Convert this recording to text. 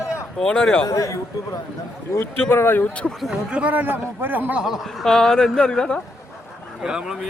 ഓണറിയോ? യൂട്യൂബറാടാ, YouTuber. ആ, എന്നെ അറിയില്ലാടാ.